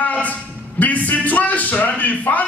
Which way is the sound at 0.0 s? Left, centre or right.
Left.